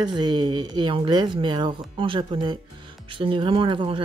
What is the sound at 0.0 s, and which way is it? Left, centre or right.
Speech, centre.